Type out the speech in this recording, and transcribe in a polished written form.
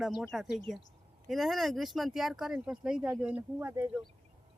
મોટા થઈ ગયા. એને છે ને ગ્રીષ્મન તૈયાર કરીને પછી લઈ જાજો, એને હુવા દેજો.